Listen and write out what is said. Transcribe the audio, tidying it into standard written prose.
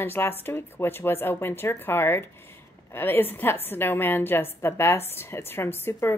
Last week, which was a winter card. Isn't that snowman just the best? It's from Super